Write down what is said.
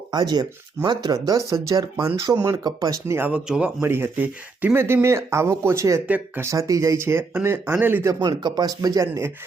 આજે માત્ર 10,500 મણ કપાસની આવક જોવા મળી હતી. ધીમે ધીમે આવકો છે તે ઘસાતી જાય છે અને આને લીધે પણ કપાસ બજારને.